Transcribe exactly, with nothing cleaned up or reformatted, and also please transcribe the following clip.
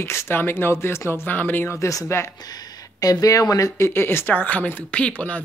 Stomach, no this, no vomiting, no this and that. And then when it, it, it started coming through people. Now,